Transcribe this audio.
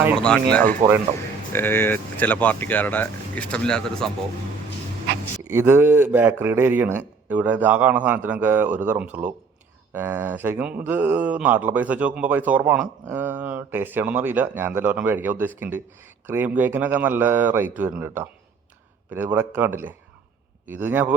നമ്മുടെ നാട്ടിലെ അത് കുറേ ഉണ്ടാവും. ചില പാർട്ടിക്കാരുടെ ഇഷ്ടമില്ലാത്തൊരു സംഭവം. ഇത് ബേക്കറിയുടെ ഏരിയയാണ്. ഇവിടെ ഇതാ കാണുന്ന സാധനത്തിനൊക്കെ ഒരു ദിർഹംസുള്ളൂ. ശരിക്കും ഇത് നാട്ടിലെ പൈസ വെച്ച് നോക്കുമ്പോൾ പൈസ കുറവാണ്. ടേസ്റ്റ് ചെയ്യണമെന്നറിയില്ല, ഞാൻ എന്തായാലും ഒരെണ്ണം മേടിക്കാൻ ഉദ്ദേശിക്കുന്നുണ്ട്. ക്രീം കേക്കിനൊക്കെ നല്ല റേറ്റ് വരുന്നുണ്ട് കേട്ടോ. പിന്നെ ഇവിടെ കണ്ടില്ലേ, ഇത് ഞാൻ.